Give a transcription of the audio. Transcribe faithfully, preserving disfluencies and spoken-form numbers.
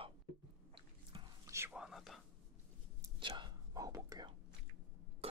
시원하다. 자, 먹어볼게요.